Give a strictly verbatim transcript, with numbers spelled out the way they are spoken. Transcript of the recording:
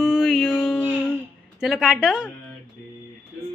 You. चलो काटो।